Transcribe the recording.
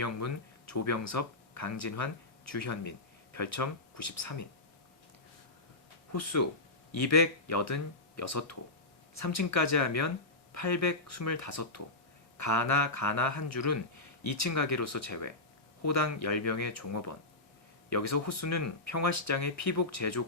김영문, 조병섭, 강진환, 주현민, 별첨 93인. 호수 286호, 3층까지 하면 825호, 가나 가나 한 줄은 2층 가게로서 제외, 호당 10명의 종업원. 여기서 호수는 평화시장의 피복 제조.